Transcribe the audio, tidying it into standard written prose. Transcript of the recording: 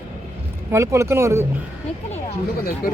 வழுக்கு வழுக்குன்னு வருது.